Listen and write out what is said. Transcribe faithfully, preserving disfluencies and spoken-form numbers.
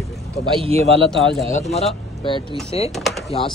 तो भाई ये वाला तार जाएगा तुम्हारा बैटरी से यहाँ।